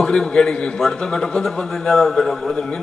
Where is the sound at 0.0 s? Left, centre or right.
Centre.